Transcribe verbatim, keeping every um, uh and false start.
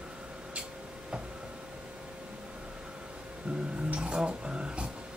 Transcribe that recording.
Uh, about there.